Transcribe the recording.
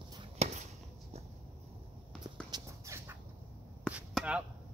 Out.